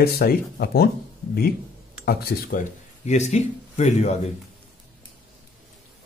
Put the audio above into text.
Psi upon d x square, ये इसकी value आ गई।